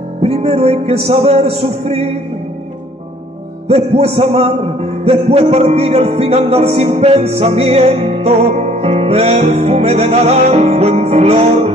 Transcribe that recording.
Primero hay que saber sufrir, después amar, después partir, al fin andar sin pensamiento, perfume de naranjo en flor.